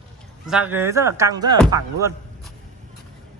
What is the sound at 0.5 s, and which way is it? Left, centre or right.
Speech, centre.